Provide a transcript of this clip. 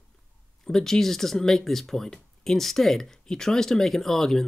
But Jesus doesn't make this point. Instead, he tries to make an argument.